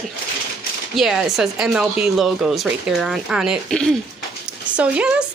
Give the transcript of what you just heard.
Yeah, it says MLB logos right there on it. So yeah, that's